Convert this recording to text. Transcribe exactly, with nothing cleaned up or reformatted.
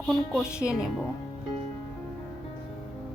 এখন কষিয়ে নেব।